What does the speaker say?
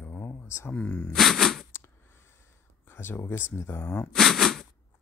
3 가져오겠습니다.